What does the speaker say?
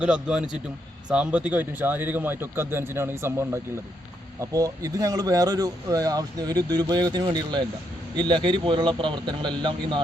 അധ്വാനിച്ചിട്ടും സാമ്പത്തികമായിട്ടും ശാരീരികമായിട്ടും ഒക്കെ അധ്വാനിച്ചിട്ടാണ് ഈ സംഭവം ഉണ്ടാക്കിയുള്ളത്. അപ്പോൾ ഇത് ഞങ്ങൾ വേറൊരു ആവശ്യത്തിന്, ഒരു ദുരുപയോഗത്തിന് വേണ്ടിയിട്ടുള്ളതല്ല. ഈ ലഹരി പോലുള്ള പ്രവർത്തനങ്ങളെല്ലാം ഈ